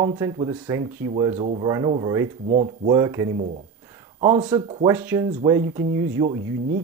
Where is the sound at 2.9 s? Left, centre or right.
Centre.